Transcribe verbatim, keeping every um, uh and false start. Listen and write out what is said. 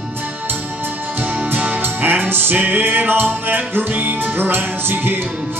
And sit on that green grassy hill.